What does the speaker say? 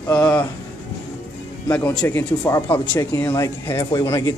I'm not gonna check in too far. I'll probably check in like halfway when I get